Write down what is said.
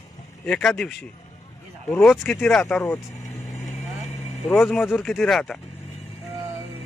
एका दिवशी रोज किती राहता? रोज रोज मजूर किती राहता?